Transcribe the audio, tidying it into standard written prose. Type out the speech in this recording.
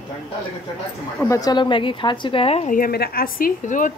और बच्चा लोग मैगी खा चुका है। यह मेरा आशी। रोज।